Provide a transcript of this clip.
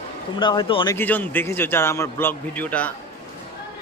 তোমরা হয়তো অনেকই জন দেখেছো যারা আমার ব্লগ ভিডিওটা।